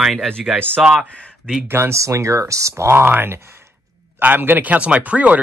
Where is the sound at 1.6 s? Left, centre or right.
Right.